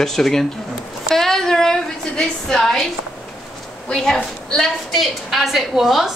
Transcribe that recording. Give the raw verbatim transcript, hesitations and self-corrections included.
Yes, it again. Further over to this side, we have left it as it was.